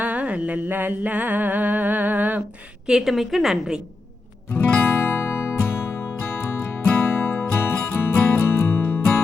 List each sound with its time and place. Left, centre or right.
0.0 s a sound: right
0.7 s a sound: right
3.0 s a woman's voice: centre
4.5 s music: left
7.0 s music: left
7.5 s music: left